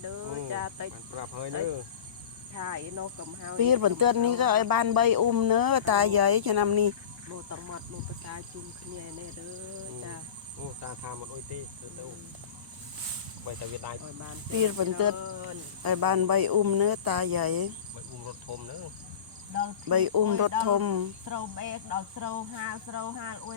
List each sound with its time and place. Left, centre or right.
0.0 s cricket: right
2.6 s speech: right
13.4 s speech: right
19.5 s speech: right